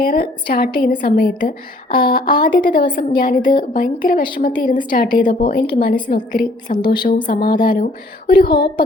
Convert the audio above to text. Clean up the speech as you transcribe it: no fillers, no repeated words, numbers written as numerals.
Hair start ചെയ്യുന്ന സമയത്ത് ആദ്യത്തെ ദിവസം ഞാനിത് ഭയങ്കര വിഷമത്തിൽ ഇരുന്ന് സ്റ്റാർട്ട് ചെയ്തപ്പോൾ എനിക്ക് മനസ്സിന് ഒത്തിരി സന്തോഷവും സമാധാനവും ഒരു ഹോപ്പ്.